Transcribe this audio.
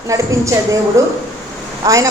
నడిపించే దేవుడు. ఆయన.